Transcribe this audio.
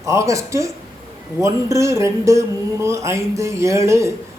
August 1, 2, 3, 5, 7.